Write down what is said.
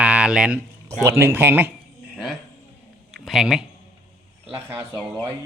าแลนขวดหนึ่งแพงไหม ฮะ แพงไหม ราคา200